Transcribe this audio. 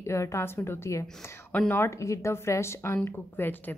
Transmit होती है। और not eat the fresh uncooked vegetable.